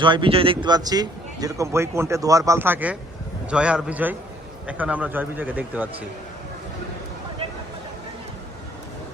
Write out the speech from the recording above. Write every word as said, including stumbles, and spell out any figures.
জয় বিজয় দেখতে পাচ্ছি, যেরকম বৈকুণ্ঠে দোয়ারপাল থাকে জয় আর বিজয়, এখন আমরা জয় বিজয়কে দেখতে পাচ্ছি।